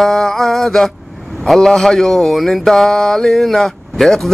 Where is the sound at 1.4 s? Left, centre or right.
Centre.